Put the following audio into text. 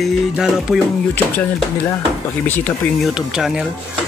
Dalaw po yung YouTube channel po nila. Pakibisita po yung YouTube channel.